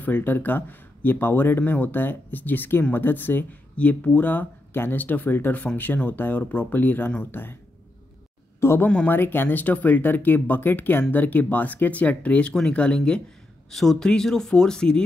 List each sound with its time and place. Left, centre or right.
0.0 s speech: left
8.5 s speech: left
8.8 s speech: left